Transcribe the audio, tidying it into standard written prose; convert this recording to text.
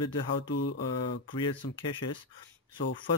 With how to create some caches. So first.